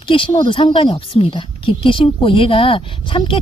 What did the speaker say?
깊게 심어도 상관이 없습니다. 깊게 심고 얘가 참깨.